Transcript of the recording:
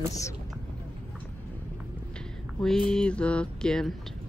We looking.